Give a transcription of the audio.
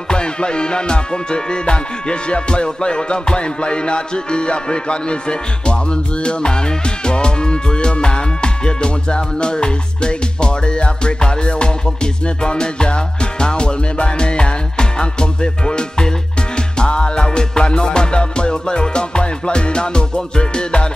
Flying, flying, and I come take the dan. Yes, she a fly out, fly out and flying, flying, and trick the African. Me say, come to your mommy, come to your man. You don't have no respect for the African. You won't come kiss me from me jaw and hold me by me hand and come fi fulfill all our we plan. No matter fly out, fly out and flying, flying, and no come take the dan.